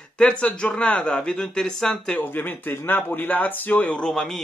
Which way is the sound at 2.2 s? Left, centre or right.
Left.